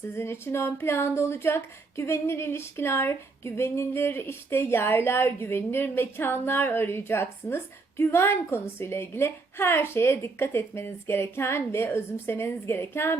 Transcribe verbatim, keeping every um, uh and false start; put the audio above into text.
Sizin için ön planda olacak. Güvenilir ilişkiler, güvenilir işte yerler, güvenilir mekanlar arayacaksınız. Güven konusuyla ilgili her şeye dikkat etmeniz gereken ve özümsemeniz gereken.